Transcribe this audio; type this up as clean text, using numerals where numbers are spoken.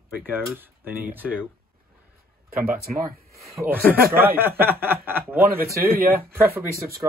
It goes. They need to come back tomorrow or subscribe. One of the two, yeah. Preferably subscribe.